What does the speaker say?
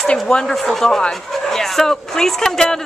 A wonderful dog. Yeah. So please come down to